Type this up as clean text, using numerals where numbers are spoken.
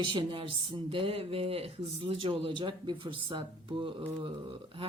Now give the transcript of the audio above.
Enerjisinde ve hızlıca olacak bir fırsat bu.